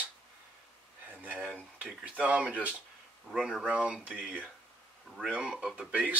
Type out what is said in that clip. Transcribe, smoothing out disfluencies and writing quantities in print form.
And then take your thumb and just run around the rim of the base.